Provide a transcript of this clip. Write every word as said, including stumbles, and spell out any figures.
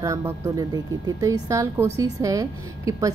राम भक्तों ने देखी थी। तो इस साल कोशिश है कि।